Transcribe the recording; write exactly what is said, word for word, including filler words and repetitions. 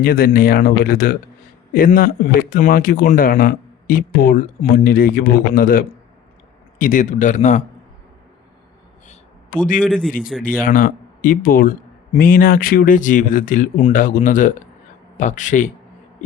തന്നെയാണ് വലുത് എന്ന് വ്യക്തമാക്കിക്കൊണ്ടാണ് ഇപ്പോൾ മുന്നിലേക്ക് പോകുന്നത്. ഇതേ തുടർന്ന് പുതിയൊരു തിരിച്ചടിയാണ് ഇപ്പോൾ മീനാക്ഷിയുടെ ജീവിതത്തിൽ ഉണ്ടാകുന്നത്. പക്ഷേ.